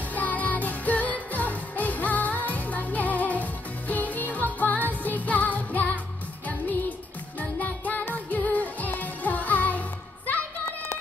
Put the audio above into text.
最高です。